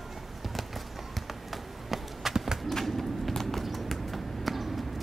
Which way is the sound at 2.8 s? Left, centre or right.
Centre.